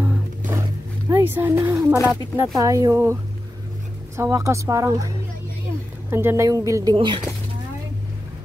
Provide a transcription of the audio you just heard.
Ay, sana malapit na tayo. Sa wakas parang andyan na yung building.